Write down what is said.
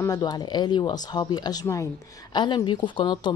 محمد وعلى آله وأصحابه أجمعين. أهلا بيكم في قناة.